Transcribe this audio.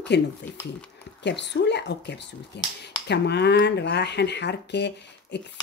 ممكن تضيفين كبسولة أو كبسولتين. كمان راح نحركه.